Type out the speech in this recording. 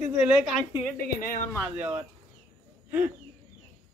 ছেলে কাকিয়ে ডেকে নেয় আমার মাঝে আবার।